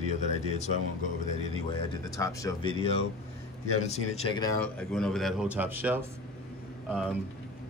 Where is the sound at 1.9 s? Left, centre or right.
Centre.